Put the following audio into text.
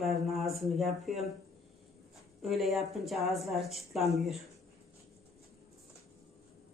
Ağzını yapıyorum. Öyle yapınca ağızları çıtlamıyor.